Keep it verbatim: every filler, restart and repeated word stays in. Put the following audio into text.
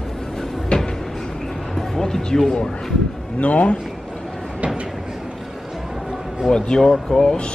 Вот и Dior. Но вот Dior Cos.